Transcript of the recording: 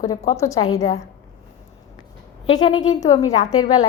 করে কত চাহিদা। এখানে কিন্তু আমি রাতের বেলায়।